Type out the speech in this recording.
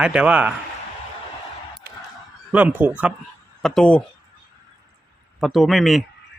แต่ว่า เริ่มผุครับ ประตูไม่มี